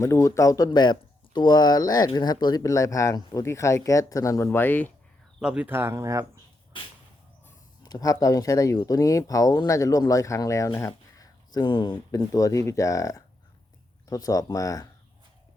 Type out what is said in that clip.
มาดูเตาต้นแบบตัวแรกเลยนะครับ ตัวที่เป็นลายพราง ตัวที่คายแก๊สสนั่นหวั่นไหว รอบทิศทางนะครับ สภาพเตายังใช้ได้อยู่ ตัวนี้เผาน่าจะร่วม100 ครั้งแล้วนะครับ ซึ่งเป็นตัวที่พี่จะ ทดสอบมา